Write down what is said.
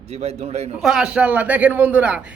জি ভাই, দুটোটাই নর। মাশাআল্লাহ, দেখেন বন্ধুরা।